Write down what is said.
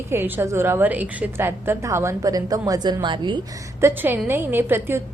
खेळीच्या जोरावर 173 धावांपर्यंत मजल मारली, तर चेन्नईने.